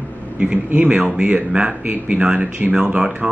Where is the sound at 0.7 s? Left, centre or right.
Right.